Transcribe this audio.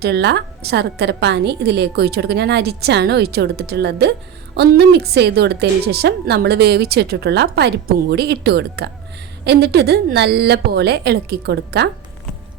ശർക്കര പാനി ഇതിലേക്ക് ഒഴിച്ചു കൊടുക്കുക. ഞാൻ അരിച്ചാണ് ഒഴിച്ചു കൊടുത്തിട്ടുള്ളത്. ഒന്ന് മിക്സ് ചെയ്ത് കൊടുത്തതിന് ശേഷം നമ്മൾ വേവിച്ചിട്ടിട്ടുള്ള പരിപ്പും കൂടി ഇട്ട് കൊടുക്കുക. എന്നിട്ടിത് നല്ല പോലെ ഇളക്കി കൊടുക്കുക.